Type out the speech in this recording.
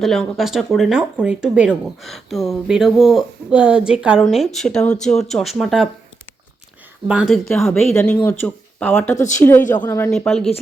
তাহলে অঙ্ক কাজটা করে নাও, করে একটু বেরোবো। তো বেরোবো যে কারণে, সেটা হচ্ছে ওর চশমাটা বানাতে দিতে হবে। ইদানিং ওর চোখ পাওয়ারটা তো ছিলই, যখন আমরা নেপাল গিয়েছিলাম।